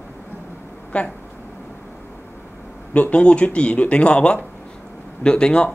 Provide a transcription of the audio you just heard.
Kan? Duk tunggu cuti, duk tengok apa? Duk tengok.